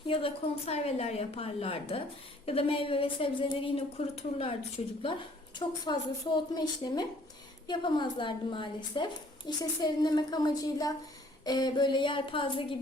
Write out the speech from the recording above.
Ya da konserveler yaparlardı. Ya da meyve ve sebzeleri yine kuruturlardı çocuklar. Çok fazla soğutma işlemi yapamazlardı maalesef. İşte serinlemek amacıyla böyle yelpaze gibi.